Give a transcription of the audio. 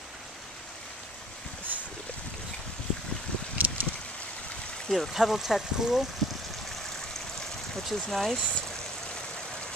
Let's see. You have a PebbleTec pool, which is nice.